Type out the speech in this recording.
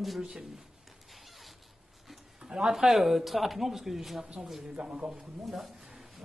Du logiciel libre. Alors après, très rapidement, parce que j'ai l'impression que je vais perdre encore beaucoup de monde là.